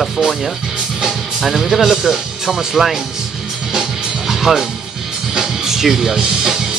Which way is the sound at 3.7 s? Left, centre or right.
Centre.